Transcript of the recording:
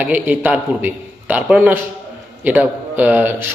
আগে এই তার পূর্বে, তারপর না এটা।